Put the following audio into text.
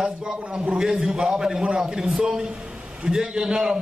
Kazi kwako na mkurugenzi yuko hapa, nimeona wakili msomi, tujenge mnara.